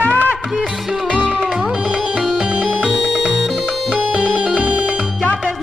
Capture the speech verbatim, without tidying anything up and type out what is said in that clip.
Σου. Κι πες.